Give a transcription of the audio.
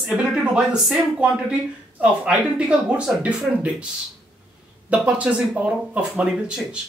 Ability to buy the same quantity of identical goods at different dates. The purchasing power of money will change.